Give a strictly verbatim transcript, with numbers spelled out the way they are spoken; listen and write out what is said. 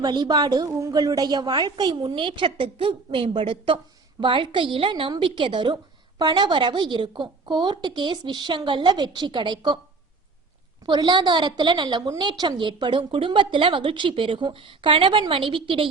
வழிபாடு உங்களுடைய வாழ்க்கை முன்னேற்றத்துக்கு மேம்படுத்தும். வாழ்க்கையில நம்பிக்கை தரும். பணவரவு இருக்கும். கோர்ட்டு கேஸ் விஷயங்கள்ல வெற்றி கிடைக்கும். பொருளாதாரத்துல நல்ல முன்னேற்றம் ஏற்படும். குடும்பத்துல மகிழ்ச்சி பெருகும். கணவன் மனைவிக்கிடையே.